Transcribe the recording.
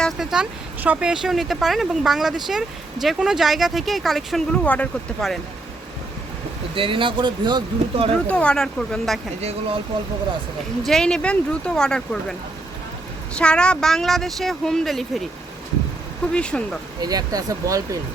আসতে চান, শপে এসেও নিতে পারেন এবং বাংলাদেশের যে কোনো জায়গা থেকে এই কালেকশনগুলো অর্ডার করতে পারেন। তো দেরি না করে ভিউয়ার্স দ্রুত অর্ডার দ্রুত অর্ডার করবেন। দেখেন, এই যেগুলো অল্প অল্প করে আছে দেখেন। যেই নেবেন দ্রুত অর্ডার করবেন। সারা বাংলাদেশে হোম ডেলিভারি, খুবই সুন্দর। এই যে একটা আছে বল পেন।